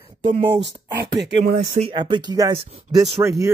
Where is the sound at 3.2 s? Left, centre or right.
Right.